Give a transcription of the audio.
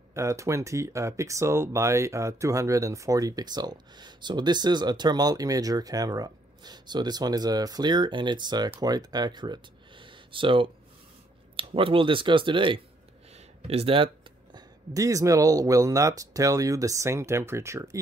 20 pixel by 240 pixel. So this is a thermal imager camera. So this one is a FLIR and it's quite accurate. So what we'll discuss today is that these metal will not tell you the same temperature.